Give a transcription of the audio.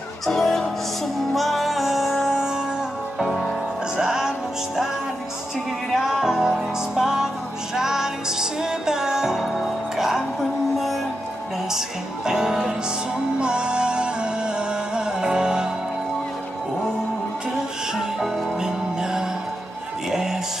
С ума. Заблуждались, терялись, погружались в себя. Как бы мы не сходили с ума. Удержи меня, если.